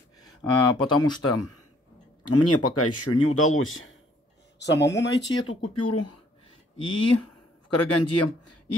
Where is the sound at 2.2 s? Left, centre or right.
Left.